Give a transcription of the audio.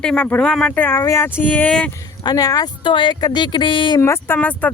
માં ભણવા માટે આવ્યા છીએ અને આજ તો એક દીકરી મસ્ત મસ્ત.